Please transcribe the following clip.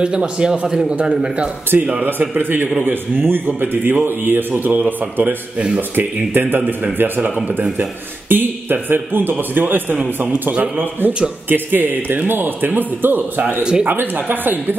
Es demasiado fácil encontrar en el mercado. Sí, la verdad es que el precio yo creo que es muy competitivo y es otro de los factores en los que intentan diferenciarse la competencia. Y tercer punto positivo, este me gusta mucho, Carlos. Mucho. Que es que tenemos de todo. O sea, abres la caja y empiezas